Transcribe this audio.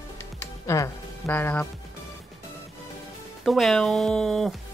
ได้แล้วครับ ตัวแมว